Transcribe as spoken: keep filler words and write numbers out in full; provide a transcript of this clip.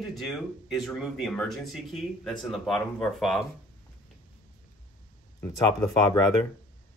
To do is remove the emergency key that's in the bottom of our fob, in the top of the fob rather.